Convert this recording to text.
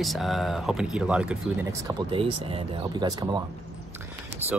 Hoping to eat a lot of good food in the next couple of days, and I hope you guys come along. So.